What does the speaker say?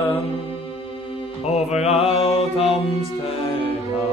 Over oud Amsterdam.